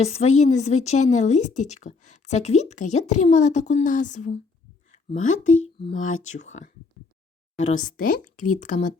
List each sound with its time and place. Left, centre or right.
0.0 s a woman's voice: left
4.9 s a sound: left
5.6 s a woman's voice: left
7.9 s a woman's voice: left